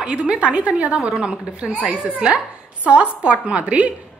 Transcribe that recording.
இதுவுமே தனித்தனியாக தான் வரும் நமக்கு டிஃப்ரெண்ட் சைஸஸில். சாஸ் பாட் மாதிரி.